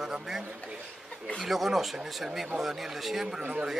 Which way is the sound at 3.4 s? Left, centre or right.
Right.